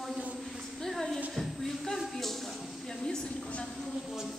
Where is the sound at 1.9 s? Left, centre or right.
Centre.